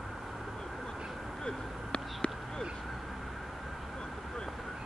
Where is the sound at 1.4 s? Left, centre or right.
Centre.